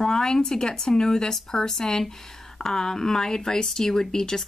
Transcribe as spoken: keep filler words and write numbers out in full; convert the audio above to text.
Trying to get to know this person. Um, my advice to you would be just